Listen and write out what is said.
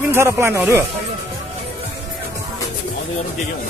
पनि छ र प्लानहरू?